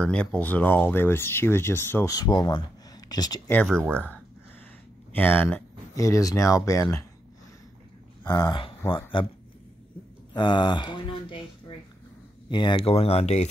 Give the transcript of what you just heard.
Her nipples at all. She was just so swollen, just everywhere. And it has now been, going on day 3. Yeah, going on day